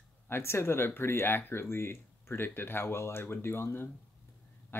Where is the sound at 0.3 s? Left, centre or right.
Left.